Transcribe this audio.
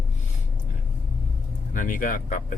นั่นนี้ก็กลับไป